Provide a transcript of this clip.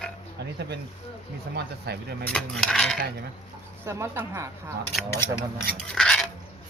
อันนี้ถ้าเป็นมีแซลมอนจะใส่ไปด้วยไหมหรือไงไม่ใช่ใช่ไหม แซลมอนต่างหากค่ะ อ๋อแซลมอนต่างหาก